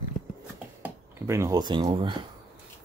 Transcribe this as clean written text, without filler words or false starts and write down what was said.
You can bring the whole thing over.